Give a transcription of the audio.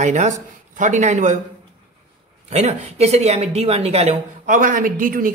-39 भयो, हैन। यसरी हामी D1 निकाल्यौँ। अब हामी D2।